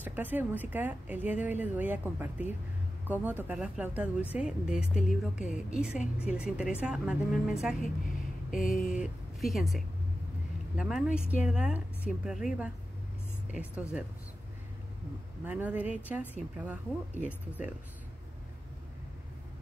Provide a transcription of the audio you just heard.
Nuestra clase de música, el día de hoy les voy a compartir cómo tocar la flauta dulce de este libro que hice. Si les interesa, mándenme un mensaje. Fíjense, la mano izquierda siempre arriba, estos dedos. Mano derecha siempre abajo y estos dedos.